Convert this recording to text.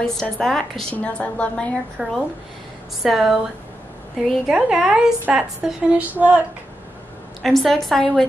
Always does that because she knows I love my hair curled. So there you go, guys. That's the finished look. I'm so excited with